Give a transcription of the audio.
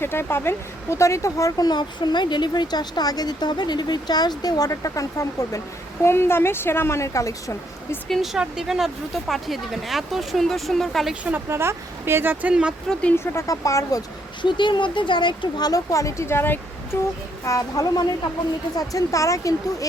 সেটাই পাবেন। প্রতারিত হওয়ার কোনো অপশন নয়। ডেলিভারি চার্জটা আগে দিতে হবে, ডেলিভারি চার্জ দিয়ে অর্ডারটা কনফার্ম করবেন। কম দামে সেরা মানের কালেকশন, স্ক্রিনশট দিবেন আর দ্রুত পাঠিয়ে দিবেন। এত সুন্দর সুন্দর কালেকশন আপনারা পেয়ে যাচ্ছেন মাত্র 300 টাকা পার গজ। সুতির মধ্যে যারা একটু ভালো কোয়ালিটি, যারা একটু ভালো মানের কাপড় নিতে চাচ্ছেন, তারা কিন্তু।